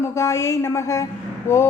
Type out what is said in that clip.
முகாயை நமக.